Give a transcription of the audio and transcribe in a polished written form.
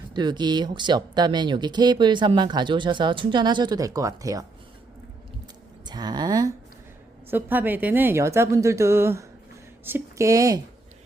또 여기 혹시 없다면 여기 케이블 선만 가져오셔서 충전하셔도 될 것 같아요. 자, 소파베드는 여자분들도 쉽게